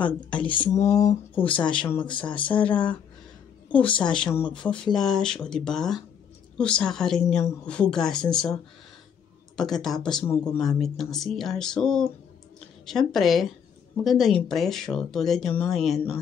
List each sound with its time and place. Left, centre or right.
0.0 s a woman's voice: centre
2.0 s speech: left
2.4 s speech: centre
4.0 s a woman's voice: centre
9.6 s a woman's voice: centre
10.8 s a woman's voice: centre